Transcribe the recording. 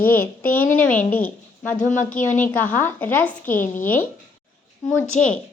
തേനിന് വേണ്ടി. മധുമക്കിയോ ने कहा रस के लिए. मुझे.